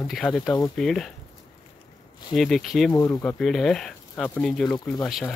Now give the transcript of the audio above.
दिखा देता हूँ पेड़। ये देखिए मोहरू का पेड़ है, अपनी जो लोकल भाषा।